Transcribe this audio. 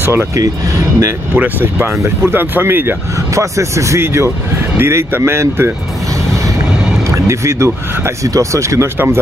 Sol aqui, né, por essas bandas. Portanto, família, faça esse vídeo diretamente devido às situações que nós estamos a